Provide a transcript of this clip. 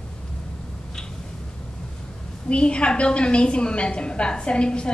We have built an amazing momentum. About 70%